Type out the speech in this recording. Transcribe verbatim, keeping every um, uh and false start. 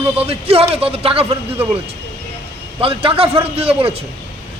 তাদের কি হবে? তাদের টাকা ফেরত দিতে বলেছে, তাদের টাকা ফেরত দিতে বলেছে।